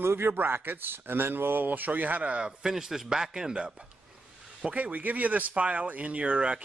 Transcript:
Move your brackets, and then we'll show you how to finish this back end up. Okay, we give you this file in your